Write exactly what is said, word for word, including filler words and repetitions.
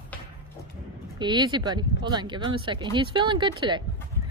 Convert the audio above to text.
Easy, buddy. Hold on, give him a second. He's feeling good today.